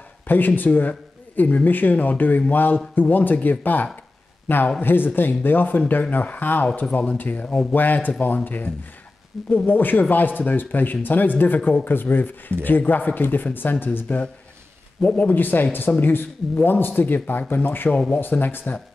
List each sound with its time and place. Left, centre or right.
0.3 s speech: left
9.7 s speech: left
15.0 s speech: left
15.2 s speech: left